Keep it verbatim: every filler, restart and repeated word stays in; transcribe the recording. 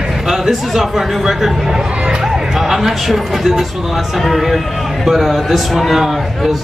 Uh, this is off our new record. Uh, I'm not sure if we did this one the last time we were here, but uh, this one uh, is.